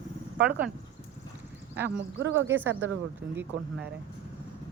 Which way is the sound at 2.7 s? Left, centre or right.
Right.